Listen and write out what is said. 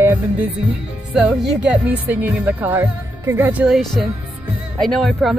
I've been busy, so you get me singing in the car. Congratulations. I know I promised.